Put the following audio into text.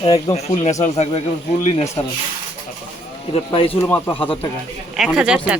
একদম ফুল ন্যাচারাল থাকবে, একদম ফুললি ন্যাচারাল। এটা প্রাইস হলো মাত্র 1000 টাকা। 1000 টাকা।